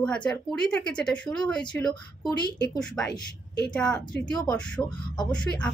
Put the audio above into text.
2020 থেকে যেটা শুরু হয়েছিল, 20, 21, 22, এটা তৃতীয় বর্ষ। অবশ্যই।